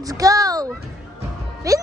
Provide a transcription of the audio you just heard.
Let's go.